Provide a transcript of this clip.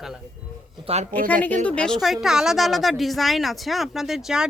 Colour. তো তারপরে এখানে কিন্তু বেশ কয়েকটা আলাদা আলাদা ডিজাইন আছে, আপনাদের যার।